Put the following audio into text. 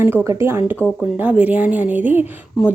ఒకటి అంటుకోకుండా బిర్యానీ అనేది.